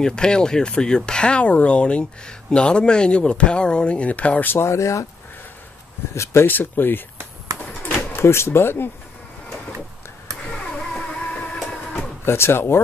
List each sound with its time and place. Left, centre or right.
0.0 s speech: centre
4.5 s speech: left
6.1 s speech: left
6.4 s speech: left
7.5 s a sound: left
8.3 s speech: left
10.4 s a sound: centre
12.3 s speech: left